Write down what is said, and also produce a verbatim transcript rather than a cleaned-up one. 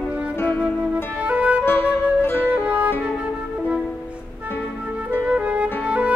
(no speech)